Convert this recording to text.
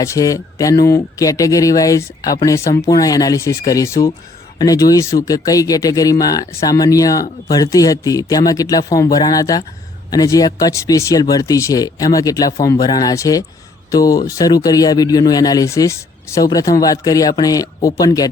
છે તેનું category wise આપણે સંપૂર્ણ એનાલિસિસ કરીશું અને જોઈશું કે કઈ કેટેગરીમાં સામાન્ય ભરતી હતી તેમાં કેટલા ફોર્મ ભરાણા હતા અને જે આ કચ્છ સ્પેશિયલ ભરતી છે એમાં કેટલા ફોર્મ ભરાણા છે. તો શરૂ કરીએ આ વિડીયોનું એનાલિસિસ. સૌપ્રથમ વાત કરીએ આપણે ઓપન.